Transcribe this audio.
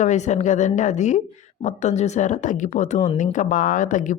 వేసాను కదండి, అది మొత్తం చూసారా తగ్గిపోతూ ఉంది. ఇంకా బాగా.